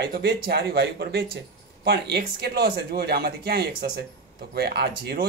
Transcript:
તો બે જ છે, આરી વાય ઉપર બે જ છે, પણ એક્સ કેટલો હશે? જુઓ, આમાંથી ક્યાં એક્સ હશે? તો ભાઈ, આ 0.